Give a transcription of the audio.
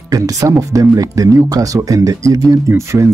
And some of them, like the Newcastle and the avian influenza.